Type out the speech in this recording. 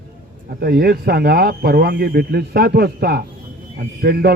आता एक सांगा, परवानगी भेटली 7 वाजता आणि पेंडॉल.